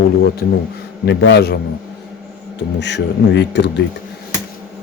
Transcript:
Ну, не бажано, тому що, ну, їй кирдик.